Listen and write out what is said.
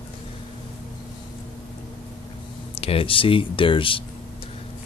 Okay, see, there's